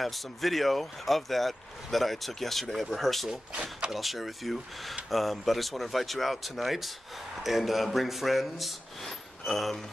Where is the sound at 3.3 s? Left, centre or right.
Centre.